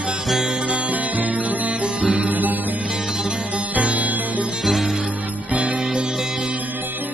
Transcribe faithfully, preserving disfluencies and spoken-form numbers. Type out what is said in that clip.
(no speech)